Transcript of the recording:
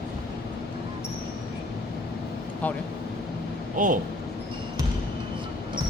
파울이야? 어.